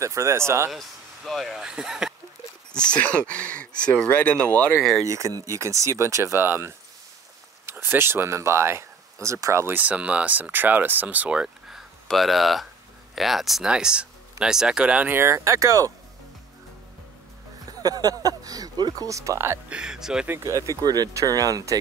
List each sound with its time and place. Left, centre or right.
0.0 s speech: right
0.7 s speech: centre
2.7 s speech: centre
5.0 s speech: right
6.4 s speech: right
9.8 s speech: centre
12.1 s speech: centre
15.0 s speech: right
17.6 s speech: right
19.0 s speech: right
19.7 s speech: centre
20.4 s speech: right
20.8 s speech: right
21.1 s speech: right